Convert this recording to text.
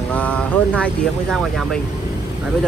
Hơn 2 tiếng mới ra ngoài nhà mình. Đấy, bây giờ.